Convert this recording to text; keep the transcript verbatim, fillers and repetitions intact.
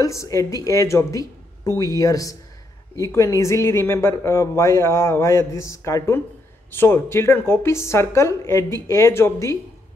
At the age of the two years. You can easily remember uh, via, uh, via this cartoon. So children copy circle at the edge of the.